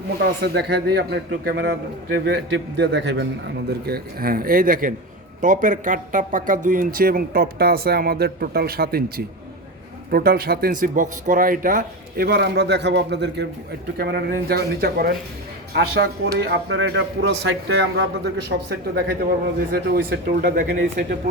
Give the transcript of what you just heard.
মোটা আছে দেখাই দিই, আপনি একটু ক্যামেরার টেপ দিয়ে দেখাইবেন আমাদেরকে। হ্যাঁ, এই দেখেন টপের কাটটা পাকা 2 ইঞ্চি এবং টপটা আছে আমাদের টোটাল 7 ইঞ্চি, টোটাল 7 ইঞ্চি বক্স করা এটা। এবার আমরা দেখাবো আপনাদেরকে, একটু ক্যামেরাটা নিচা করেন। আশা করি আপনারা এটা পুরো সাইডটাই, আমরা আপনাদেরকে সব সাইডটা দেখাইতে পারবো না, যে সাইডে ওই সাইডটা উল্টা দেখেন, এই সাইডে।